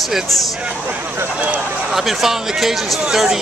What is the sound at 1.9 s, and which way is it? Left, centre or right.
Speech, centre.